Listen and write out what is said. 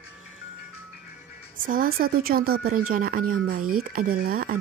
Salah satu contoh perencanaan yang baik adalah